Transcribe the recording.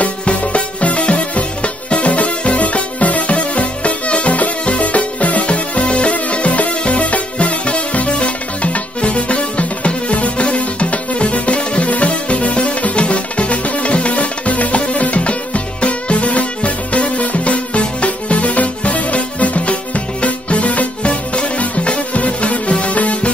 (no speech)